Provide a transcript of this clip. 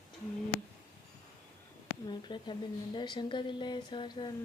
પ્રથાબેનના દર્શન કરી લે સવાર સવારમાં.